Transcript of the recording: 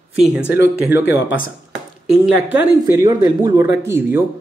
Fíjense lo que es lo que va a pasar. En la cara inferior del bulbo raquídeo